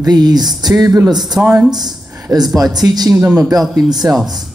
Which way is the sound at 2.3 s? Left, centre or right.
Right.